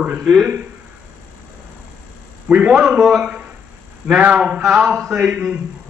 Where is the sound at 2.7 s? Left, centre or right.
Centre.